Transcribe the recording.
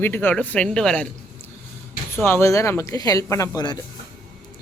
வீட்டுக்காரோட ஃப்ரெண்டு வராரு. ஸோ அவர் தான் நமக்கு ஹெல்ப் பண்ண போகிறாரு.